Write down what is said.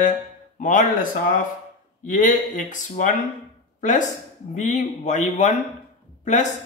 Modulus of ax1 plus by1 plus.